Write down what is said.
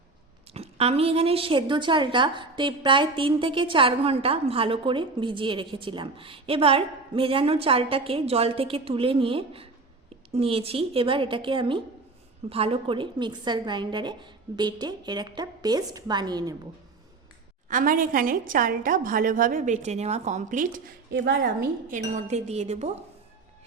আমি এখানে সেদ্ধ চালটা প্রায় 3 থেকে 4 ঘন্টা ভালো করে ভিজিয়ে রেখেছিলাম। এবার ভেজানো চালটাকে জল থেকে তুলে নিয়েছি। এবার এটাকে আমি ভালো করে মিক্সার গ্রাইন্ডারে বেটে এর একটা পেস্ট বানিয়ে নেব। আমার এখানে চালটা ভালোভাবে বেটে নেওয়া কমপ্লিট। এবার আমি এর মধ্যে দিয়ে দেব।